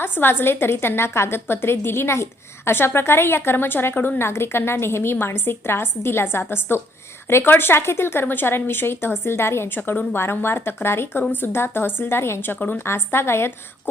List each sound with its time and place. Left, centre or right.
0.0 s speech: left
12.5 s a woman's voice: left
12.8 s speech: left